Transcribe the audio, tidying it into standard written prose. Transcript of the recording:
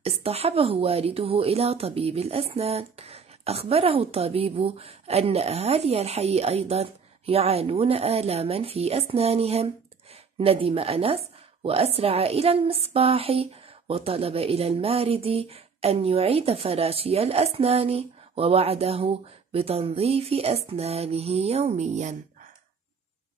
اصطحبه والده إلى طبيب الأسنان. أخبره الطبيب أن أهالي الحي أيضا يعانون آلاما في أسنانهم. ندم أنس وأسرع إلى المصباح وطلب إلى المارد أن يعيد فراشي الأسنان، ووعده بتنظيف أسنانه يوميا.